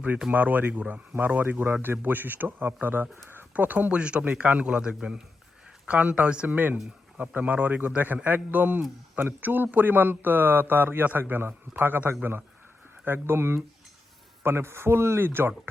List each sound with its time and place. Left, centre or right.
0.3 s a man's voice: right
5.9 s a man's voice: right